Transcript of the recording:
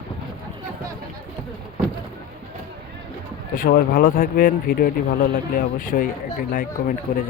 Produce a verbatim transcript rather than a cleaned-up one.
তো সবাই ভালো থাকবেন। ভিডিওটি ভালো লাগলে অবশ্যই একটি লাইক কমেন্ট করে।